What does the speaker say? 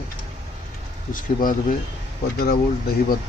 उसके बाद में 15 वोल्ट नहीं बनता।